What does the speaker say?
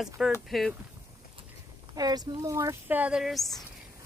Bird poop. There's more feathers.